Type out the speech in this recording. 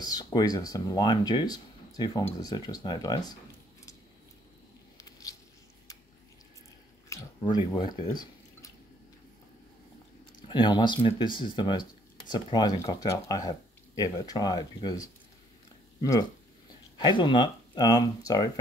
Squeeze of some lime juice, two forms of citrus, no less. Really work this. Now I must admit, this is the most surprising cocktail I have ever tried, because remember, hazelnut, sorry,